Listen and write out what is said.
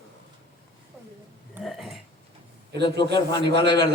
এটা চোখের পানি ভালো।